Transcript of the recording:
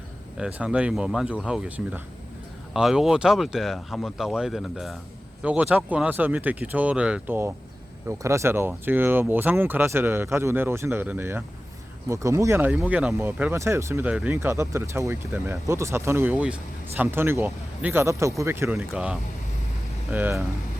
예, 상당히 뭐 만족을 하고 계십니다. 아, 요거 잡을 때 한번 딱 와야 되는데 요거 잡고 나서 밑에 기초를 또 요 크라세로 지금 530 크라세를 가지고 내려오신다 그러네요. 뭐 그 무게나 이 무게나 뭐 별반 차이 없습니다. 링크 아답터를 차고 있기 때문에 그것도 4톤이고 요거 3톤이고 링크 아답터가 900kg니까. 예.